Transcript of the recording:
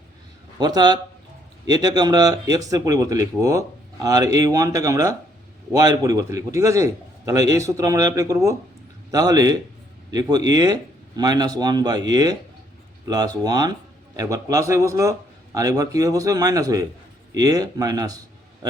অর্থাৎ এটাকে আমরা এক্সের পরিবর্তে লিখবো আর এই ওয়ানটাকে আমরা ওয়াইয়ের পরিবর্তে লিখবো, ঠিক আছে? তাহলে এই সূত্র আমরা অ্যাপ্লাই করব। তাহলে লিখবো a minus one by a plus one, একবার প্লাস হয়ে বসলো আর একবার কী হয়ে বসবে? মাইনাস হয়ে, এ মাইনাস।